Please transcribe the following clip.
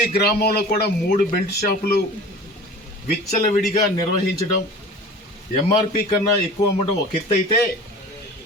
గ్రామంలో కూడా 3 బెల్ట్ షాపులు విచ్చలవిడిగా నిర్వహించడం, ఎంఆర్పి కన్నా ఎక్కువ అమ్మడం ఒక ఎత్తు అయితే,